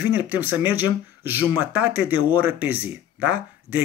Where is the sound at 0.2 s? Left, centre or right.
Centre.